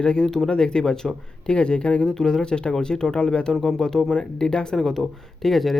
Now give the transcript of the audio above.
এটা কিন্তু তোমরা দেখতেই পাচ্ছ, ঠিক আছে। এখানে কিন্তু তুলে ধরার চেষ্টা করছি টোটাল বেতন কম কত, মানে ডিডাকশান কত, ঠিক আছে।